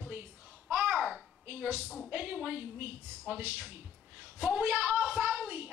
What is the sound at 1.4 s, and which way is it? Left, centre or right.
Speech, right.